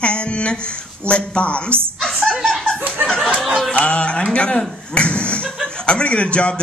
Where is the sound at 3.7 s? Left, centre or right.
Left.